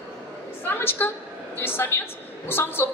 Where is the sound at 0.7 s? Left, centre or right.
Left.